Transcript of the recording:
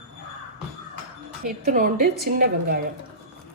இத்தனோண்டு சின்ன வெங்காயம்.